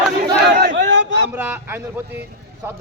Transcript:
আমরা আইনের প্রতি।